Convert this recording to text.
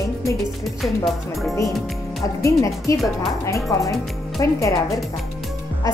Link मी description बॉक्समध्ये देईन, अगदी नक्की बघा आणि कॉमेंट पण करा बरं का.